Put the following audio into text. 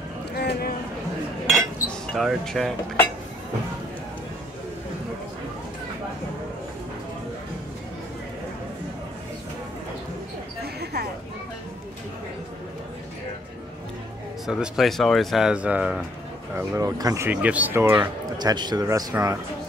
I know. Star Trek. So this place always has a little country gift store attached to the restaurant.